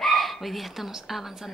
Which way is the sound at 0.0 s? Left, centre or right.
Centre.